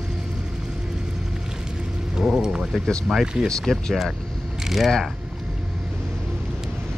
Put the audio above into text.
Oh, I think this might be a skipjack. Yeah.